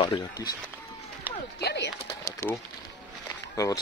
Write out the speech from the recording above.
Jakiś. Malutki, ale jest. A tu? Zobacz.